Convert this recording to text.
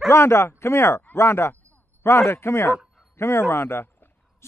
Rhonda, come here. Rhonda. Rhonda, come here. Come here, Rhonda.